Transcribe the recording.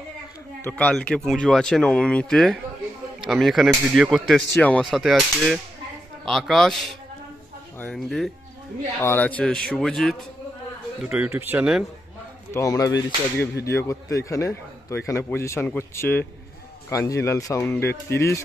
তো কালকে পুজো আছে নবমীতে, আমি এখানে ভিডিও করতে এসেছি। আমার সাথে আছে আকাশ আইএনডি আর আছে শুভজিৎ, দুটো ইউটিউব চ্যানেল। তো আমরা বেরিয়েছি আজকে ভিডিও করতে এখানে। তো এখানে পজিশন করছে কাঞ্জিলাল সাউন্ডের 30।